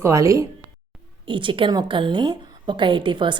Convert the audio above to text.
ఈ చికెన్ ముక్కల్ని ఒక 80%